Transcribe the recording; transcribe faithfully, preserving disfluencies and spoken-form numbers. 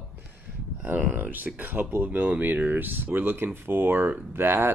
I don't know, just a couple of millimeters. We're looking for that.